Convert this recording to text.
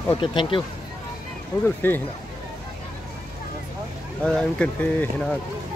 Okay, thank you. يقول في هنا، هذا يمكن في هناك.